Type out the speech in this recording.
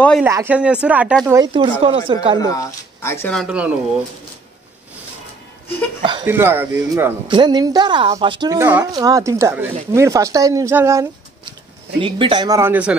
వీళ్ళు యాక్షన్ చేస్తారు, అటు అటు పోయి తుడుచుకొని వస్తారు కళ్ళు. యాక్షన్ అంటున్నావు నువ్వు. తినరా, తినరా నువ్వు. నేను తింటారా ఫస్ట్? తింటా. మీరు ఫస్ట్ 5 నిమిషాలు కానీ. నీకు B timer on చేస్తాను.